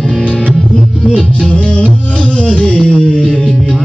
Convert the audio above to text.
खुद को चाहे।